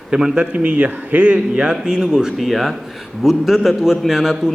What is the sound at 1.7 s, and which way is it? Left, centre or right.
A man's voice, centre.